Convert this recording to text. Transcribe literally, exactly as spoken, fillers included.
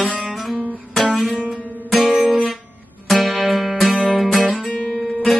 (no speech)